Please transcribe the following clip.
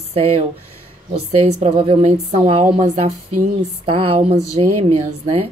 Céu. Vocês provavelmente são almas afins, tá? Almas gêmeas, né?